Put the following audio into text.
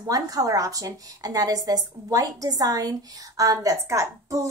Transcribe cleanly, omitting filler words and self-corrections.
One color option, and that is this white design that's got